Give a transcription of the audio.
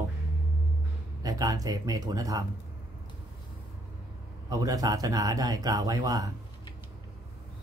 และการเสพเมถุนธรรม พระพุทธศาสนาได้กล่าวไว้ว่า